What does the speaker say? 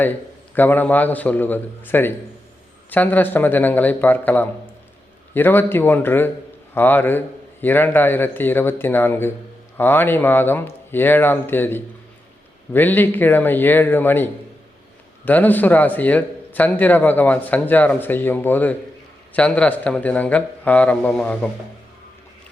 கவனமாக சொல்லுவது சரி. சந்திராஷ்டம தினங்களை பார்க்கலாம். 21/6/2024 ஆனி மாதம் 7ஆம் தேதி வெள்ளிக்கிழமை 7 மணி தனுசு ராசியில் சந்திர பகவான் சஞ்சாரம் செய்யும் போது சந்திராஷ்டம தினங்கள் ஆரம்பமாகும்.